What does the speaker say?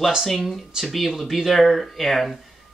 Blessing to be able to be there and